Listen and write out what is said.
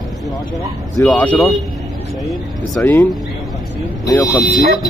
010 010 90 90 150.